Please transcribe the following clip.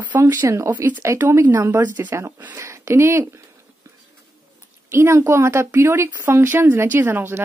Function of its atomic number ཟེར་ཏེ་ཟེར་ནོག། ཏེ་ནེ་ཨི་ནང་ཀོ་ང་ཏང་པི་རི་ཡོ་ཌིག་ཕང་ཤན་ཟེར་ན་ཅི་ཟེར་ནོག་ཟེར་ན།